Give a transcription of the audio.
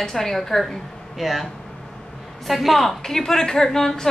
Antonio a curtain. Yeah. It's like, Mom, can you put a curtain on? Because